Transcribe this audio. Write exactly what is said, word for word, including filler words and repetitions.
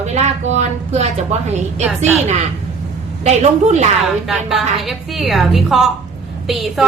เวลาก่อนเพื่อจะบ่ให้ FC น่ะ ได้ลงทุนหลาย การ แม่นบ่คะ ให้ FC อ่ะวิเคราะห์ตีซ